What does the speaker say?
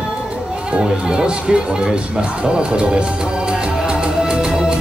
応援よろしくお願いしますとのことです。